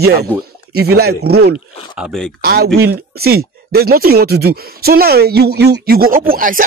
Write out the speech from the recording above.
Here. I go. If you like, roll. Abeg. I will see. There's nothing you want to do. So now you go open. I say.